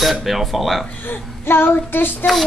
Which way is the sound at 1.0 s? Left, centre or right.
Left.